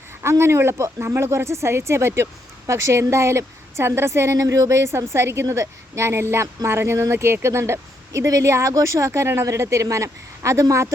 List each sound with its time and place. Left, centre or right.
0.2 s a woman's voice: right